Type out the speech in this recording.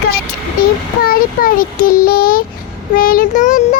പാടി പഠിക്കില്ലേ വെളിന്ന്.